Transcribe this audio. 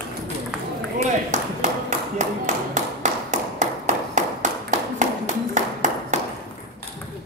Ole.